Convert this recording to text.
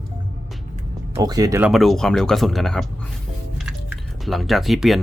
โอเค เดี๋ยวเรามาดูความเร็วกระสุนกันนะครับ หลังจากที่เปลี่ยน